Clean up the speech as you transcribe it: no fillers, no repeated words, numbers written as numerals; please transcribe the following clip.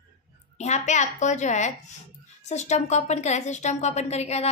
यहाँ पे आपको जो है सिस्टम को ओपन करना है। सिस्टम को ओपन करने के बाद।